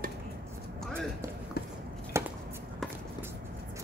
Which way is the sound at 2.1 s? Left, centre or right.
Centre.